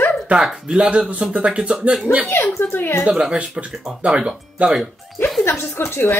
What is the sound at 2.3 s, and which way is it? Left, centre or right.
Speech, left.